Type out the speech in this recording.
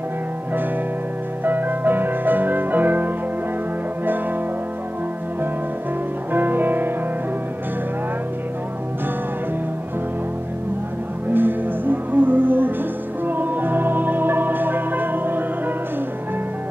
Music world has grown.